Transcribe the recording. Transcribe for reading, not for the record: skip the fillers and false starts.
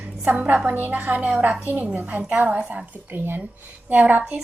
สำหรับวันนี้นะคะ แนวรับที่ 1 1,930 เหรียญ แนวรับที่